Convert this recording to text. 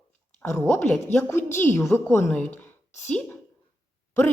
роблять, яку дію виконують ці